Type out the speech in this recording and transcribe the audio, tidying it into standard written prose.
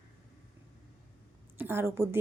আর উপর দিয়ে।